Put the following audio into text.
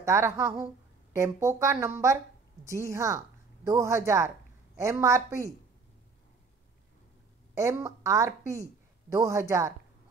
बता रहा हूँ टेम्पो का नंबर, जी हाँ, 2000, MRP 2000।